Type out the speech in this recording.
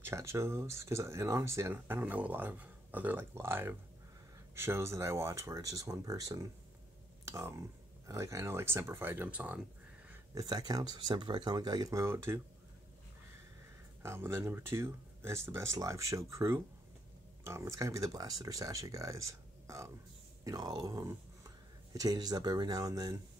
Chat show host. And honestly, I don't know a lot of other like live shows that I watch where it's just one person. I know like Semperfi jumps on. If that counts, Semperfi Comic Guy gets my vote too. And then number 2 is the best live show crew. It's gotta be the Blasted or Sasha guys. You know, all of them. It changes up every now and then.